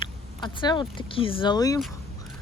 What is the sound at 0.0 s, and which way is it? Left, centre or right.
Speech, centre.